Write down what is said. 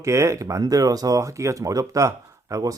이렇게 만들어서 하기가 좀 어렵다라고.